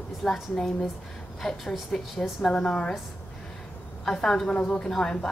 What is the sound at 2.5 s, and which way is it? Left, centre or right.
Speech, centre.